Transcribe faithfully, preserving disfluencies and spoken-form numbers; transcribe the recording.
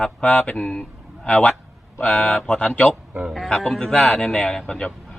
ครับว่าเป็นอ่าวัดอ่าพอทันจบ เออ ครับผมศึกษาแนวๆเนี่ยพอจบ